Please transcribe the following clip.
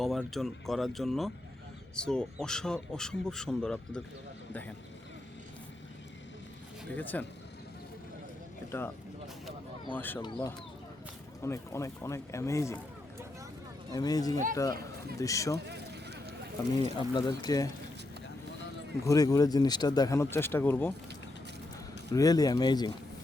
অর্জন করার জন্য। সো অসম্ভব সুন্দর। আপনাদের দেখেন, দেখেছেন এটা? মাশাআল্লাহ, অনেক অনেক অনেক অ্যামেজিং অ্যামেজিং একটা দৃশ্য। আমি আপনাদেরকে ঘুরে ঘুরে জিনিসটা দেখানোর চেষ্টা করব। Really amazing.